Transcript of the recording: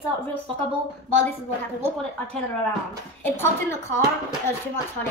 It's a real soccer ball, but this is what happened. Look what I turned it around. It popped in the car. It was too much hot.